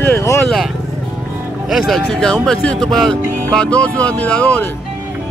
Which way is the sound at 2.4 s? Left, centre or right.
Centre.